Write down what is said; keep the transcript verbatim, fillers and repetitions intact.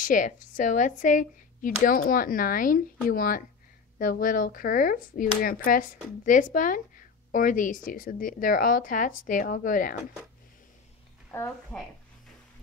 Shift. So let's say you don't want nine, you want the little curve. You're gonna press this button or these two. So they're all attached, they all go down. Okay.